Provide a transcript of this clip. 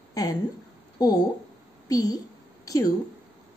N, O, P, Q.